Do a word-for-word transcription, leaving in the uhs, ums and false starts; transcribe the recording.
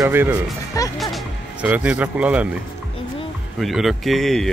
A véredet? Szeretnél Dracula lenni? Uh-huh. Hogy örökké éljél?